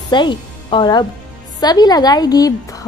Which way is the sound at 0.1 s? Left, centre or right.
Centre.